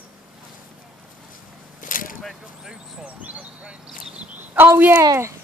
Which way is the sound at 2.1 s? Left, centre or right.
Centre.